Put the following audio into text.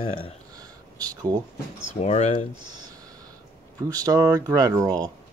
Yeah. Which is cool. Suarez. Brusdar Graterol.